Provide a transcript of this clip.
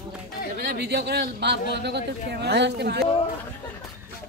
Video করে বন্ধ করতে ক্যামেরা।